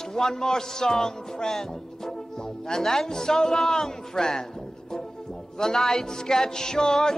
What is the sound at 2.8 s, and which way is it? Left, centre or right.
Speech, centre.